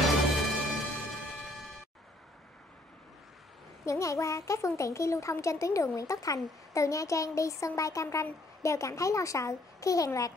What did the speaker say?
Những ngày qua, các phương tiện khi lưu thông trên tuyến đường Nguyễn Tất Thành từ Nha Trang đi sân bay Cam Ranh đều cảm thấy lo sợ khi hàng loạt.